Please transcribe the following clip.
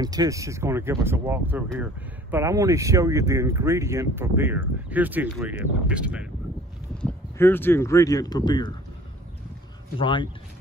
And Tish is going to give us a walkthrough here, but I want to show you the ingredient for beer. Here's the ingredient. Just a minute. Here's the ingredient for beer. Right.